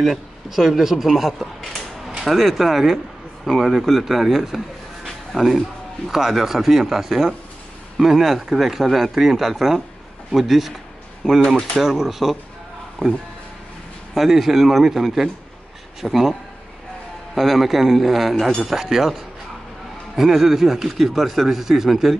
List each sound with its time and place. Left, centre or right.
0.0 s speech: centre
5.0 s music: centre
6.0 s speech: centre
11.2 s speech: right
11.8 s speech: centre
13.0 s speech: centre
17.4 s speech: centre